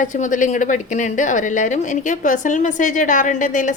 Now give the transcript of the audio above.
Batch മുതൽ ഇങ്ങോട്ട് പഠിക്കുന്നുണ്ട്. അവരെല്ലാവരും എനിക്ക് പേഴ്സണൽ മെസ്സേജ് ഇടാറുണ്ട്, എന്തെങ്കിലും.